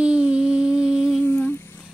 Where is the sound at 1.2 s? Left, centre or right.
Left.